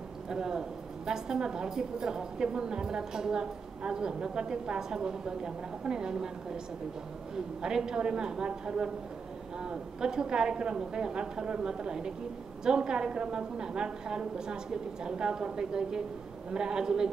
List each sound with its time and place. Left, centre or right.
0.3 s a woman's voice: centre